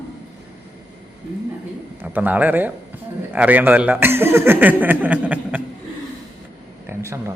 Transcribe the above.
അപ്പം നാളെ അറിയാം, അറിയേണ്ടതല്ല. ടെൻഷൻ ഉണ്ടോ?